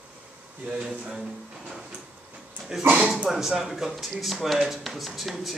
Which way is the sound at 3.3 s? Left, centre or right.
Centre.